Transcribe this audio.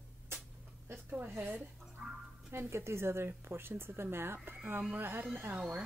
Let's go ahead and get these other portions of the map. We're at an hour.